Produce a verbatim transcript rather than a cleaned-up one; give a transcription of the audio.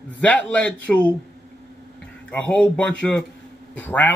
That led to a whole bunch of proud.